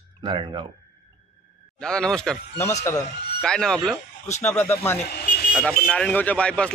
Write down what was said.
नारायणगाव. दादा नमस्कार. नमस्कार दादा. काय नाव आपलं? कृष्णा प्रताप माने. आता आपण नारायणगावच्या बायपास.